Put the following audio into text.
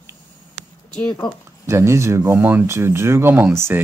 15。じゃあ25問中15問正。